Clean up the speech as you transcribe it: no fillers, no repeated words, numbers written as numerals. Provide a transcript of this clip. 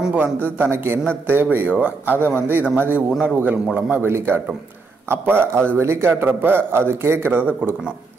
உடம்பு வந்து தனக்கு என்ன தேவையோ அதை வந்து இதை மாதிரி உணர்வுகள் மூலமாக வெளிக்காட்டும். அப்போ அது வெளிக்காட்டுறப்ப அது கேட்குறத கொடுக்கணும்.